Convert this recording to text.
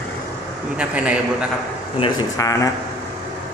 นี่นะภายในรถนะครับภายในรถสินค้านะ